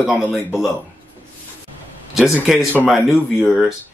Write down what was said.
Click on the link below. Just in case for my new viewers,